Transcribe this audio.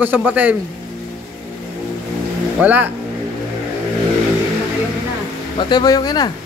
Gustong batiin? Wala. Yung ina. Bati mo yung ina.